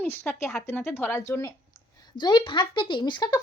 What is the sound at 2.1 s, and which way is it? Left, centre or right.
Speech, left.